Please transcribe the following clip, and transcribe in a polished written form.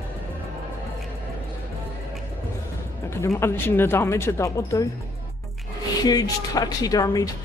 I can imagine the damage that that would do. Huge taxidermied